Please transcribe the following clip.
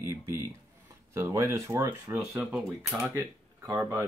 So the way this works, real simple. We cock it, carbide